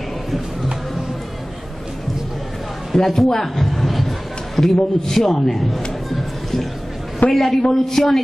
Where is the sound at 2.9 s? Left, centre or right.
Centre.